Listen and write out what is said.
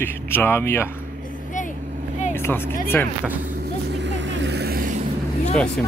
Džamija, islamski centar. Šta je, sine?